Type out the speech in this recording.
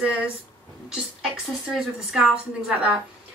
Just accessories with the scarves and things like that.